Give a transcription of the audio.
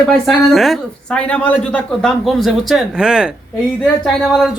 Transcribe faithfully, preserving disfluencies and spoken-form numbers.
ভাই চাইনা হ্যাঁ? চাইনা মালের জুতা দাম কমছে, বুঝছেন? হ্যাঁ। এই ঈদে চাইনা মালের।